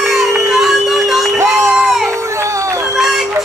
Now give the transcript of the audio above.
Много добре! Това е.